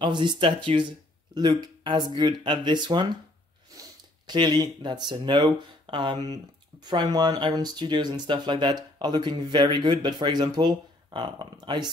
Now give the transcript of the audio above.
Of these statues look as good as this one? Clearly, that's a no. Prime 1, Iron Studios and stuff like that are looking very good, but for example, I